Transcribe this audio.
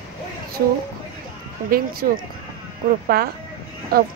चूक बिनचूक कृपा.